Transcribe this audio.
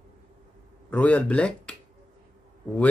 Royal Black.